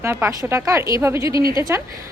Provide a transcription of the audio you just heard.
আপনার 500 টাকা। আর এইভাবে যদি নিতে চান